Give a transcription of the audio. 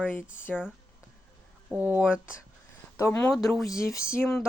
От. Тому, друзі, всім.